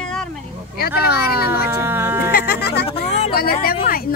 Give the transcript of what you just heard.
Dar, me dijo. Yo te lo voy a dar en la noche. Cuando estemos ahí.